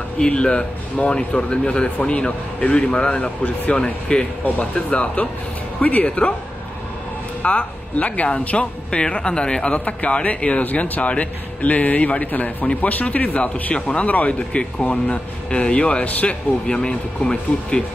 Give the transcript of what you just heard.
Il monitor del mio telefonino e lui rimarrà nella posizione che ho battezzato. Qui dietro ha l'aggancio per andare ad attaccare e a sganciare i vari telefoni. Può essere utilizzato sia con Android che con iOS, ovviamente come tutti.